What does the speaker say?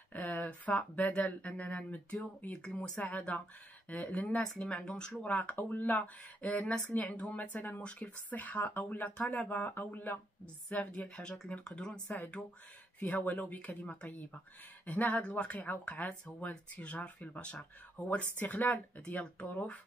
فبدل اننا نمديو يد المساعدة للناس اللي ما عندهمش الوراق، او لا الناس اللي عندهم مثلا مشكل في الصحة، او لا طلبه، او لا بزاف ديال الحاجات اللي نقدروا نساعدوا فيها ولو بكلمه طيبة. هنا هاد الواقعة وقعات، هو الاتجار في البشر، هو الاستغلال ديال الظروف.